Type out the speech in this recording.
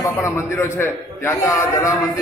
બાપાના મંદિરો છે, ત્યાં જલારામ મંદિર.